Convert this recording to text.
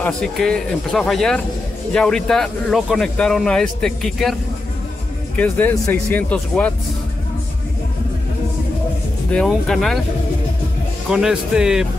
Así que empezó a fallar. Ya ahorita lo conectaron a este kicker, que es de 600 watts de un canal, con este